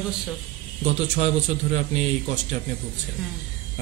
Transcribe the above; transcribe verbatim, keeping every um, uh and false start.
বছর। গত ছয় বছর ধরে আপনি এই কষ্টে আপনি ভুগছেন। হ্যাঁ।